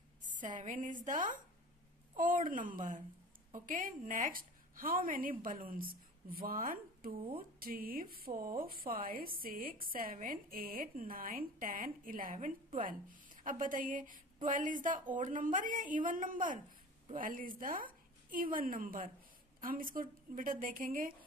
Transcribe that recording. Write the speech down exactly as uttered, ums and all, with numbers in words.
Seven is the odd number. Okay, next, how many balloons? One, two, three, four, five, six, seven, eight, nine, ten, eleven, twelve. अब बताइए, twelve is the odd number या even number? Twelve is the even number. हम इसको बेटा देखेंगे।